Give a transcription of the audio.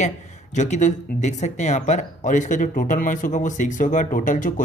है, जो कि देख सकते हैं यहाँ पर। और इसका जो टोटल मार्क्स होगा वो 6 होगा। टोटल जो